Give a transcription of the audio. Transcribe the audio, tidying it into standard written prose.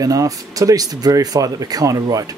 Enough to at least verify that we're kind of right.